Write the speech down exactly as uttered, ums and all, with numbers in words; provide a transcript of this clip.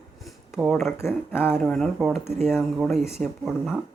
போடுறக்கு யார் வேணாலும் போட தெரியாதவங்க கூட ஈஸியாக போடலாம்.